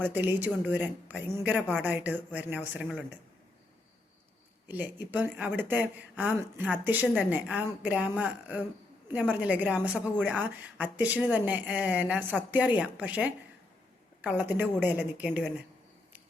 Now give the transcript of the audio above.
തെളിയിച്ചു കൊണ്ടുവരാൻ ഭയങ്കര പാടായിട്ട് വരുന്ന അവസരങ്ങളുണ്ട്, ഇല്ലേ? ഇപ്പം അവിടുത്തെ ആ അധ്യക്ഷൻ തന്നെ, ആ ഞാൻ പറഞ്ഞില്ലേ ഗ്രാമസഭ കൂടി ആ അധ്യക്ഷന് തന്നെ സത്യം അറിയാം, പക്ഷേ കള്ളത്തിന്റെ കൂടെയല്ലേ നിൽക്കേണ്ടി വരുന്നത്.